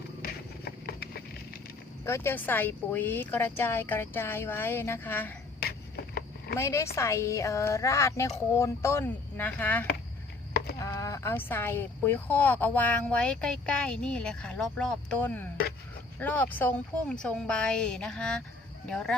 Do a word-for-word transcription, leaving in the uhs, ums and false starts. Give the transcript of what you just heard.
ก็จะใส่ปุ๋ยกระจายกระจายไว้นะคะ ไม่ได้ใส่ราดในโคนต้นนะคะ เอาใส่ปุ๋ยคอกเอาวางไว้ใกล้ๆนี่เลยค่ะ รอบๆต้น รอบทรงพุ่มทรงใบนะคะ เดี๋ยว